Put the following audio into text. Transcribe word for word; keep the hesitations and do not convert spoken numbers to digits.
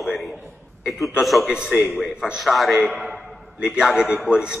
E tutto ciò che segue, fasciare le piaghe dei cuori.